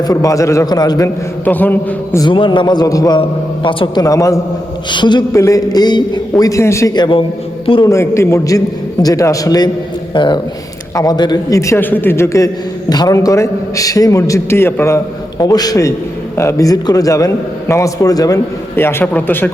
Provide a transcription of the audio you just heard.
বাজারে যখন আসবেন তখন জুমার নামাজ অথবা পাঁচ ওয়াক্ত নামাজ সুযোগ পেলে এই ঐতিহাসিক এবং পুরনো একটি মসজিদ, যেটা আসলে আমাদের ইতিহাস ঐতিহ্যকে ধারণ করে, সেই মসজিদটি আপনারা অবশ্যই ভিজিট করে যাবেন, নামাজ পড়ে যাবেন, এই আশা প্রত্যাশা।